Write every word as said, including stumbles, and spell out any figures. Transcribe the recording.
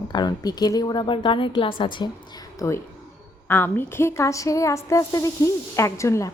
কারণ বিকেলে ওর আবার গানের ক্লাস আছে। তো আমি খেয়ে কাজ সেরে আস্তে আস্তে দেখি একজন।